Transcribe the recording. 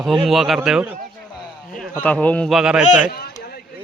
Home उभा करताय हो. आता होम उभा करायचा आहे.